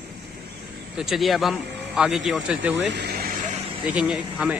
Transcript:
तो चलिए अब हम आगे की ओर चलते हुए देखेंगे हमें।